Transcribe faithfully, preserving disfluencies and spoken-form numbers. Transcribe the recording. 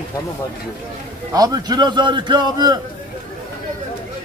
Tamam hadi. Abi kiraz harika abi.